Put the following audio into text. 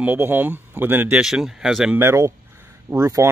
Mobile home with an addition, has a metal roof on.